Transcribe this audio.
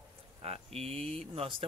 Tá? E nós estamos